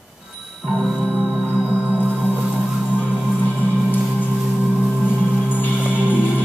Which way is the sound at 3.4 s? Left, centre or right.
Left.